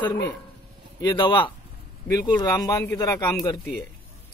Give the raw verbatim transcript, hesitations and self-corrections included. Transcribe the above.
में ये दवा बिल्कुल रामबाण की तरह काम करती है।